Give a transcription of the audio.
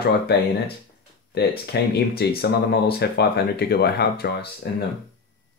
Drive bay in it that came empty. Some other models have 500 gigabyte hard drives in them.